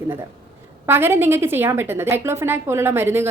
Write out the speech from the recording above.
പകരം നിങ്ങൾക്ക് ചെയ്യാൻ പറ്റുന്നത് ഡൈക്ലോഫെനാക് പോലുള്ള മരുന്നുകൾ.